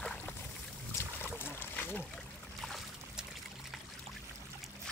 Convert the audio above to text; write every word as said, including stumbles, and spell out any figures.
โอ้